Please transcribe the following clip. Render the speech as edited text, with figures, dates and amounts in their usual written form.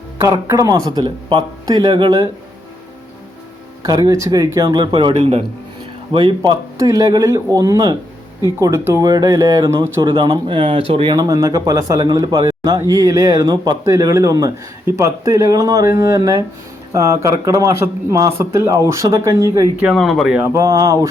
കർക്കിടക മാസത്തിൽ 10 ഇലകൾ കറി വെച്ച് കഴിക്കാനുള്ളൊരു പരിപാടി ഉണ്ടായിരുന്നു. അപ്പോൾ ഈ 10 ഇലകളിൽ ഒന്ന് ഈ കൊടിത്തൂവയുടെ ഇലയായിരുന്നു. ചൊറിയണം എന്നൊക്കെ പല സ്ഥലങ്ങളിൽ പറയുന്ന ഈ ഇലയായിരുന്നു 10 ഇലകളിൽ ഒന്ന്. ഈ 10 ഇലകളെന്ന് പറയുന്നത് തന്നെ കർക്കിടക മാസത്തിൽ ഔഷധക്കഞ്ഞി കഴിക്കുക എന്നാണ് പറയുക. അപ്പോൾ ആ